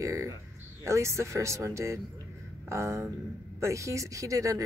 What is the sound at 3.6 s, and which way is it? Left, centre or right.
Speech, right.